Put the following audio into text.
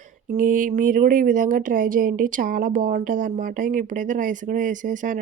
మీరు కూడా ఈ విధంగా ట్రై చేయండి, చాలా బాగుంటుంది అనమాట. ఇంక ఇప్పుడైతే రైస్ కూడా వేసేసాను.